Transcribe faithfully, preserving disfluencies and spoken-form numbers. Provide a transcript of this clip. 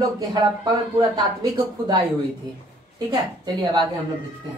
लोग के हड़प्पा में पूरा तात्विक खुदाई हुई थी, ठीक है। चलिए अब आगे हम लोग देखते हैं।